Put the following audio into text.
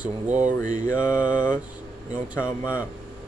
Some warriors. You know what I'm talking about?